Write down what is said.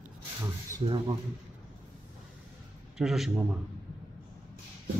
啊，新上这是什么马？